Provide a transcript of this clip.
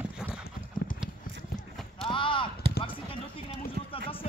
Tak, pak si ten dotyk nemůžu dostat za sebe.